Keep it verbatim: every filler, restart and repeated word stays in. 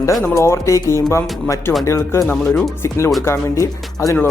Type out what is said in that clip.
നമ്മൾ ഓവർടേക്ക് ചെയ്യുമ്പം മറ്റു വണ്ടികൾക്ക് നമ്മളൊരു സിഗ്നൽ കൊടുക്കാൻ വേണ്ടി അതിനുള്ള.